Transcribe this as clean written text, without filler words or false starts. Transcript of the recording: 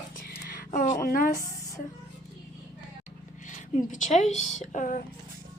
У нас, вибачаюсь,